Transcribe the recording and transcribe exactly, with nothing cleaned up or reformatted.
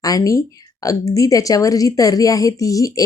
आणि अगदी त्याच्यावर जी तर्री आहे तीही.